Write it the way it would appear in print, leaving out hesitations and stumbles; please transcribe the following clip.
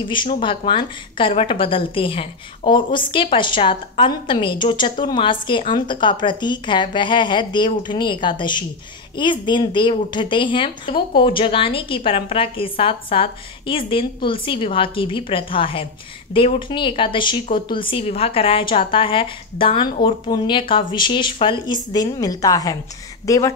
विष्णु भगवान करवट बदलते हैं। और उसके पश्चात अंत में जो चतुर्मास के अंत का प्रतीक है वह है देवउठनी एकादशी। इस दिन देव उठते हैं। देवों को जगाने की परंपरा के साथ साथ इस दिन तुलसी विवाह की भी प्रथा है। देवउठनी एकादशी को तुलसी विवाह कराया जाता है। दान और पुण्य का विशेष फल इस दिन मिलता है।